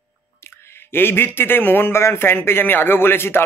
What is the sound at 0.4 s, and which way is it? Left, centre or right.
Speech, left.